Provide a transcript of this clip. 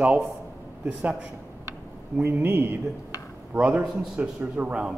Self-deception. We need brothers and sisters around.